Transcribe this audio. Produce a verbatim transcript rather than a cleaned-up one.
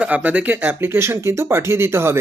আপনাদেরকে অ্যাপ্লিকেশন কিন্তু পাঠিয়ে দিতে হবে।